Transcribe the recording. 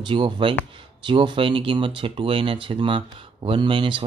G of y. G of વાયની કિંમત છે two વાયના છેદમાં વન માઇનસ.